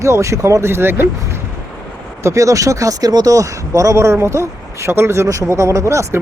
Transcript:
অবশ্যই ক্ষমার দৃষ্টিতে দেখবেন। তো প্রিয় দর্শক, আজকের মতো বরাবরের মতো সকলের জন্য শুভকামনা করে আজকের।